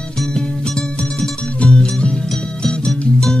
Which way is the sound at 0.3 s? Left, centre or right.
Centre.